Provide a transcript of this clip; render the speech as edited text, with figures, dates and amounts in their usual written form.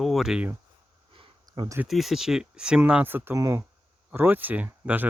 Теорію. У 2017 році, навіть.